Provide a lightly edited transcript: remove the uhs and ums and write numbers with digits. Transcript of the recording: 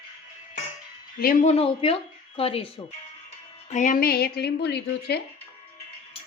લીંબુનો ઉપયોગ કરીશું. અહીંયા મેં એક લીંબુ લીધું છે.